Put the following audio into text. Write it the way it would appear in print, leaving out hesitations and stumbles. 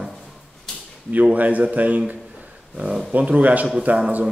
Jó helyzeteink pontrúgások után, azon.